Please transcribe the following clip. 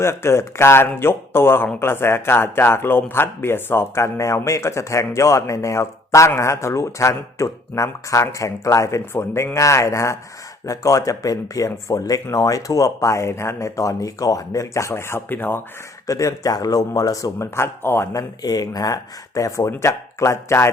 มื่อเกิดการยกตัวของกระแสอากาศจากลมพัดเบียดสอบกันแนวเมฆก็จะแทงยอดในแนวตั้งนะฮะทะลุชั้นจุดน้ำค้างแข็งกลายเป็นฝนได้ง่ายนะฮะแล้วก็จะเป็นเพียงฝนเล็กน้อยทั่วไปนะฮะในตอนนี้ก่อนเนื่องจากอะไรครับพี่น้องก็เนื่องจากลมมรสุมมันพัดอ่อนนั่นเองนะฮะแต่ฝนจะกระจาย